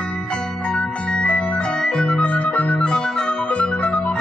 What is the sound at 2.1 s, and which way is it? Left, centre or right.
Music, left.